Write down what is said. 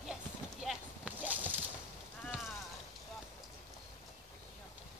Yes, yes, yes. Ah, got it.